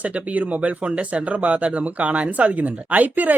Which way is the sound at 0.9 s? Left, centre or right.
Right.